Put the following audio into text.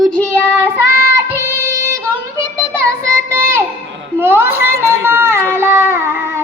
तुझियासाठी गुंफित बसते मोहनमाला.